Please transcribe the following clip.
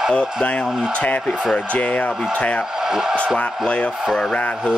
Up, down, you tap it for a jab, you tap, swipe left for a right hook.